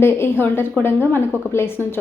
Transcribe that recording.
ఈ హోల్డర్ కూడా మనకు ఒక ప్లేస్ నుంచి